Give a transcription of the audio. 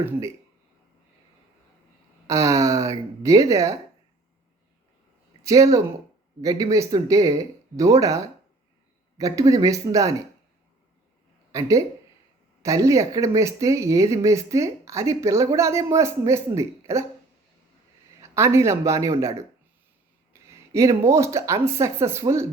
ఉంటుంది. గేదె చేలో గడ్డి మేస్తుంటే దూడ గట్టు మీద మేస్తుందా అని. అంటే తల్లి ఎక్కడ మేస్తే, ఏది మేస్తే అది పిల్ల కూడా అదే మేస్తుంది కదా. అనిల్ అంబానీ ఉన్నాడు. ఈయన మోస్ట్ అన్సక్సెస్ఫుల్.